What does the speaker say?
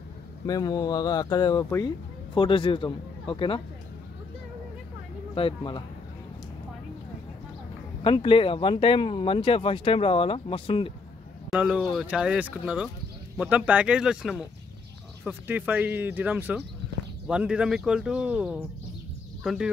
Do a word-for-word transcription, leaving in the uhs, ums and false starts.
మేము అ- అక్కడ పోయి ఫొటోస్ దిగుతాము, ఓకేనా? రైట్. మళ్ళా కానీ play one time మంచిగా ఫస్ట్ టైం రావాలా, మస్తు ఉంది. వాళ్ళు చాయ్ చేసుకుంటున్నారు. మొత్తం ప్యాకేజ్లో వచ్చినాము. Fifty five dirhams, one dirham equal to twenty.